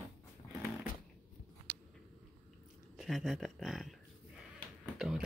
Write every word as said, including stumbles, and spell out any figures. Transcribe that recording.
Säätetään. Tuota.